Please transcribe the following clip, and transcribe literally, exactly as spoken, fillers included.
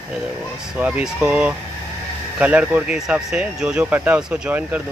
ये देखो, सो अभी इसको कलर कोड के हिसाब से जो जो कटा उसको ज्वाइन कर दूँ।